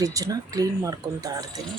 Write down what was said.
ಫ್ರಿಜ್ಜನ್ನ clean ಮಾಡ್ಕೊತಾ ಇರ್ತೀನಿ.